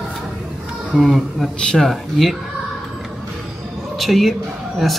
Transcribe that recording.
अच्छा ये ऐसा।